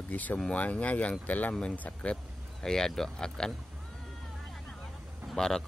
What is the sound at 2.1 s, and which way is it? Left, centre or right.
Speech, centre.